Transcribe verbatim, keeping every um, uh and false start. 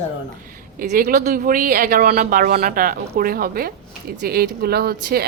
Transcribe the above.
এই যে এগুলো দুই ভরি এগারো আনা বারো আনাটা করে হবে। এই যে এইগুলো হচ্ছে।